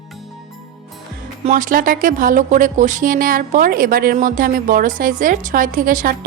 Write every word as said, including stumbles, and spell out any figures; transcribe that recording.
মশলাটাকে ভালো করে কষিয়ে নেওয়ার পর এবার এর মধ্যে আমি বড় সাইজের ছয় থেকে সাতটা।